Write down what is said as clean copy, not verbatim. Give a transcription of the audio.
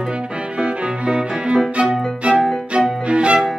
(no speech)